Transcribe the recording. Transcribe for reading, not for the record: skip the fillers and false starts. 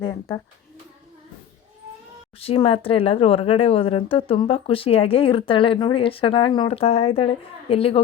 ಅಂತ. ಖುಷಿ ಮಾತ್ರ ಎಲ್ಲಾದರೂ ಹೊರಗಡೆ ಹೋದ್ರಂತೂ ತುಂಬ ಖುಷಿಯಾಗೇ ಇರ್ತಾಳೆ. ನೋಡಿ ಎಷ್ಟು ಚೆನ್ನಾಗಿ ನೋಡ್ತಾ ಇದ್ದಾಳೆ ಎಲ್ಲಿಗೆ.